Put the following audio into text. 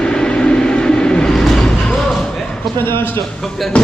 커피 한잔 하시죠. 커피 한잔.